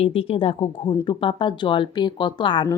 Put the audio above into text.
এদিকে দেখো ঘন্টু পাপা জল পেয়ে কত আনন্দ।